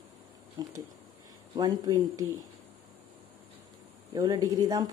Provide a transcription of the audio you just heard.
Okay, 120 எவ்வளோ degree தான்.